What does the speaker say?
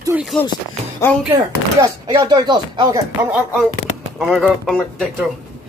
Dirty clothes. I don't care. Yes, I got dirty clothes. I don't care. I'm gonna dig through.